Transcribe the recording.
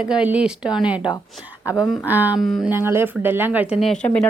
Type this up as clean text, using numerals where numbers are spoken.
ഒക്കെ വലിയ ഇഷ്ടമാണ് കേട്ടോ. അപ്പം ഞങ്ങൾ ഫുഡെല്ലാം കഴിച്ചതിന് ശേഷം പിന്നെ.